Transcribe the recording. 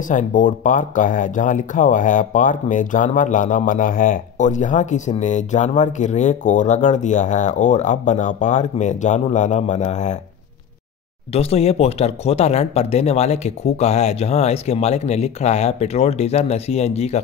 Sign board park का है जहां लिखा हुआ है पार्क में जानवर लाना मना है और यहाँ किसी ने जानवर की रे को रगड़ दिया है और अब बना पार्क में जानू लाना मना है। दोस्तों ये पोस्टर खोता रेंट पर देने वाले के खूह का है जहां इसके मालिक ने लिखा है पेट्रोल डीजल न CNG का।